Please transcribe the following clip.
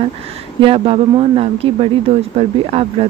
या बाबा मोहन राम की बड़ी दोष पर भी आप व्रत।